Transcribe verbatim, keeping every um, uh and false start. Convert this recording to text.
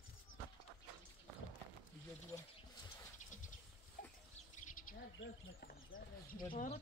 دیگه بیا.